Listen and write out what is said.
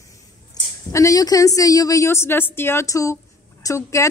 And you can see you will use the steel to get.